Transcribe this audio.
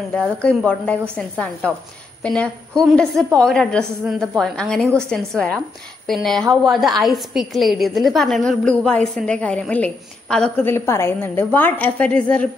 അതൊക്കെ ഇമ്പോർട്ടന്റ് ആയ ക്വസ്റ്റ്യൻസ് ആണ് കേട്ടോ. പിന്നെ whom does the poet addresses in the poem, അങ്ങനെയും ക്വസ്റ്റ്യൻസ് വരാം. പിന്നെ how are the eyes speak lady, ഇതിൽ പറഞ്ഞിരുന്ന ഒരു ബ്ലൂ ഐസിന്റെ കാര്യം അല്ലേ, അതൊക്കെ ഇതിൽ പറയുന്നുണ്ട്. What effect is the